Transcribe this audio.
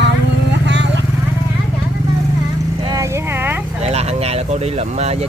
À, vậy hả? Vậy là hàng ngày là cô đi lụm ve.